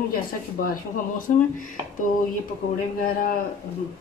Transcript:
जैसा कि बारिशों का मौसम है तो ये पकौड़े वगैरह।